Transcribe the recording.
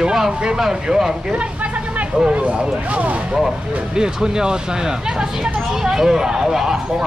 我红鸡，莫有我红鸡。礼拜三就卖。好啊好啊，我红鸡。你会困了我知啦。那个是那个鸡而已。好啊好啊，讲。